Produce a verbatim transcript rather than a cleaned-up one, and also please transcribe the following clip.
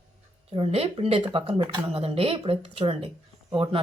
చూడండి, పిండి అయితే పక్కన పెట్టుకున్నాం కదండి. ఇప్పుడైతే చూడండి, ఒకటిన్నర.